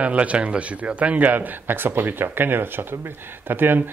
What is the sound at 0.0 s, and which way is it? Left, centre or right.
Speech, right.